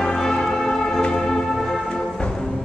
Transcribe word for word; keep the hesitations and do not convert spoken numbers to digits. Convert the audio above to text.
(no speech)